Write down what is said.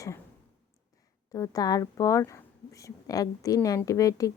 তো তারপর একদিন অ্যান্টিবায়োটিক।